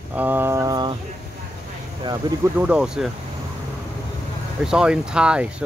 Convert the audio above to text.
Yeah, pretty good noodles here. It's all in Thai. So.